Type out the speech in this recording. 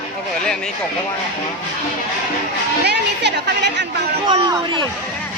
เขาเปิดเรื่องนี้กบก็ว่า เล่นอันนี้เสร็จเดี๋ยวค่อยไปเล่นอันเบาแล้ว คนดูดิ